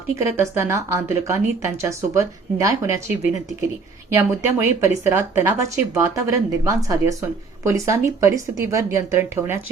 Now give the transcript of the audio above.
करत असताना आंदोलकांनी त्यांच्यासोबत न्याय होण्याची विनंती केली. या मुद्द्यामुळे परिसरात तणावाचे वातावरण निर्माण झाले असून पोलिसांनी परिस्थितीवर नियंत्रण ठेवण्याचे.